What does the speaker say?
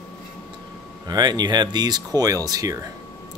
All right, and you have these coils here.